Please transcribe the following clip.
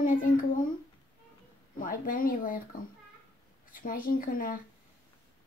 Net in kwam. Maar ik ben niet heel erg kan. Volgens mij ging ik gewoon naar.